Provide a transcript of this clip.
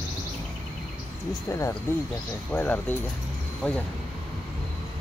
¿Viste la ardilla? Se fue la ardilla. Oigan.